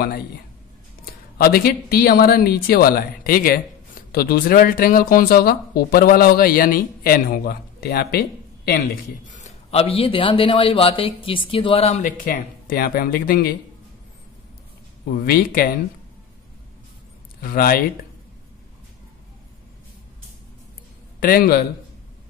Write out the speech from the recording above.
बनाइए। अब देखिए टी हमारा नीचे वाला है, ठीक है, तो दूसरे वाला ट्रायंगल कौन सा होगा, ऊपर वाला होगा यानी एन होगा, तो यहाँ पे एन लिखिए। अब ये ध्यान देने वाली बात है किसके द्वारा हम लिखे हैं, तो यहाँ पे हम लिख देंगे we can write triangle।